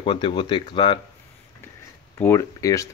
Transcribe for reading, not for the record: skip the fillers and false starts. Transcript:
Quanto eu vou ter que dar por este.